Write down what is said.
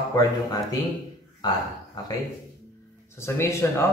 Backward yung ating R. Okay? So, summation of